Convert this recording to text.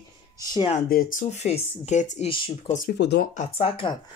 She and the Tuface get issue because people don't attack her.